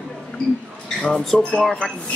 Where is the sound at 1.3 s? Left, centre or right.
Centre.